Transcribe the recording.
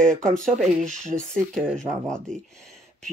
Comme ça, ben, je sais que je vais avoir des... Puis,